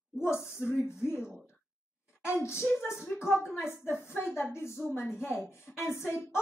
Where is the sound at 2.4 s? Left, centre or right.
Left.